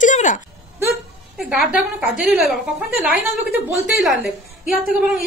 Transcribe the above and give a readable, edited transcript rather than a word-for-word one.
আমরা। ধুর, এই গার্ডটা কোনো কাজেরই লয় বাবা, কখন যে লাইন আসবে কিছু বলতেই লাগলে। ইয়ার থেকে বরং।